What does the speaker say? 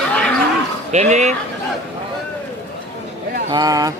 ఏంది?